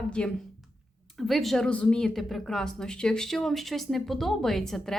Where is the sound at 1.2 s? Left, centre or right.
Centre.